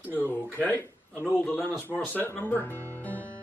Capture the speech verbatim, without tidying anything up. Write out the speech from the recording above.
Okay, an old Alanis Morissette number.